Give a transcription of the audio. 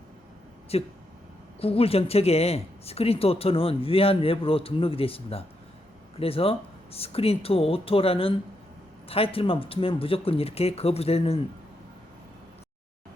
즉 구글 정책에 Screen to Auto는 유해한 웹으로 등록이 되어 있습니다. 그래서 Screen to Auto라는 타이틀만 붙으면 무조건 이렇게 거부되는.